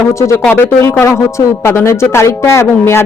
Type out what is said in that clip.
হচ্ছে যে কবে তৈরি করা হচ্ছে, উৎপাদনের যে তারিখটা এবং মেয়াদ।